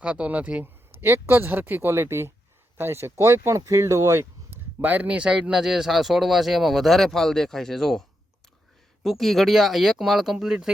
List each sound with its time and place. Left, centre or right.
0.0 s speech: centre
1.0 s speech: right
4.8 s speech: right; by 8.0 s centre
9.0 s speech: centre